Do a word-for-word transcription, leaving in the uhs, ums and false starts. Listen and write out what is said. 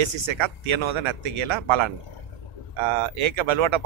Basis එකක් තියෙනවද නැද්ද කියලා බලන්න. ඒක බැලුවට.